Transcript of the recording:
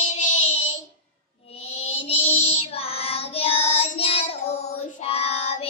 એને વાગ્યજ્ઞ તોષાવે.